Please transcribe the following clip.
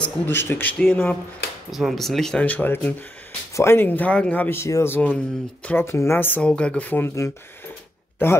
Das gute Stück stehen habe. Muss man ein bisschen Licht einschalten. Vor einigen Tagen habe ich hier so einen Trocken-Nasssauger gefunden. Da